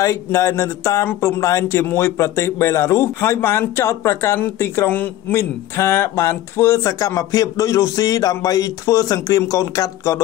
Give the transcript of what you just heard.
កដែលនៅតាមព្រំដែនជាមួយប្រទេសបេឡារុស ហើយបានចោទប្រកាន់ទីក្រុងមីនថាបានធ្វើសកម្មភាពដូចរុស្ស៊ីដើម្បីធ្វើសង្គ្រាមកូនកាត់ក៏។